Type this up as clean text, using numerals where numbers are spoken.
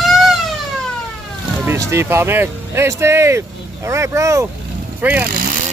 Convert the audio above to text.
That'll be Steve Palmieri. Hey, Steve! All right, bro. 300.